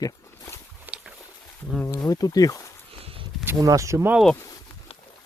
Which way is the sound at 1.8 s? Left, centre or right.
Left.